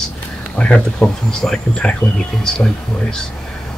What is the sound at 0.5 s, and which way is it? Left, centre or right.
Speech, left.